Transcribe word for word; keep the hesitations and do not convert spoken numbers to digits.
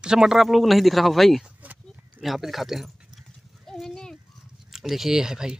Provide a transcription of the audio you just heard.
अच्छा मटर आप लोगों को नहीं दिख रहा हो भाई, यहाँ पे दिखाते हैं। देखिए ये है भाई।